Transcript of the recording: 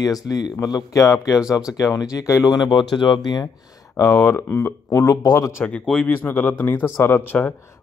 असली मतलब क्या आपके हिसाब से क्या होनी चाहिए। कई लोगों ने बहुत अच्छे जवाब दिए हैं और वो लोग बहुत अच्छा किए, कोई भी इसमें गलत नहीं था, सारा अच्छा है।